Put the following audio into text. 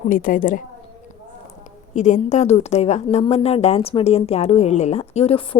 ಕುಣಿತಾ ಇದ್ದಾರೆ. ಇದೆಂಥ ದುರ್ದೈವ, ನಮ್ಮನ್ನು ಡ್ಯಾನ್ಸ್ ಮಾಡಿ ಅಂತ ಯಾರೂ ಹೇಳಲಿಲ್ಲ. ಇವರು.